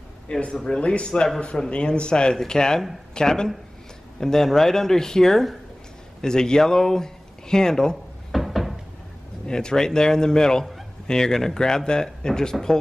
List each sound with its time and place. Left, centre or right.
0.3 s a man's voice: centre
8.3 s cupboard open or close: centre
9.5 s a man's voice: centre